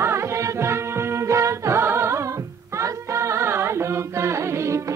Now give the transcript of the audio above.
గంగతో హస్తాలు కలిపి.